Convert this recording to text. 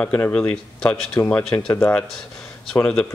Not going to really touch too much into that. It's one of the